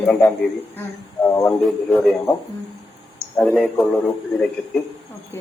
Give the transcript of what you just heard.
12-ാം തീയതി വണ്ടി ഡെലിവറി ചെയ്യണം. അതിലേക്കുള്ളൊരു ഇതിലേക്കെത്തി.